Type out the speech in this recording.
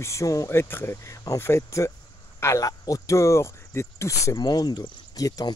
Puissions être en fait à la hauteur de tout ce monde qui est en